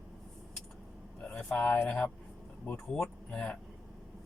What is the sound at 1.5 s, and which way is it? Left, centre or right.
Speech, left.